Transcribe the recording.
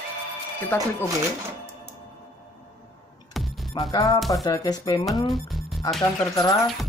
Kita klik OK. Maka pada cash payment akan tertera.